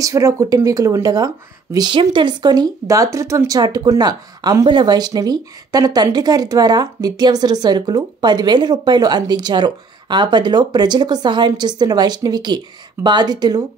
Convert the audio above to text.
ఈశ్వరరావు కుటుంబీకులు ఉండగా విషయం తెలుసుకొని దాతృత్వం చాటుకున్న అంబుల వైష్ణవి తన తండ్రి గారి ద్వారా నిత్యావసర సరుకులు 10,000 రూపాయలు అందించారు. ఆపదలో ప్రజలకు సహాయం చేస్తున్న వైష్ణవికి బాధితులు,